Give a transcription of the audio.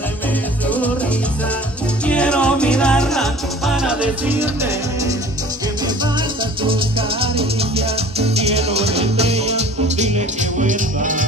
Su risa. Quiero mirarla para decirte que me faltan tus caricias. Cielo de estrellas, dile que vuelva.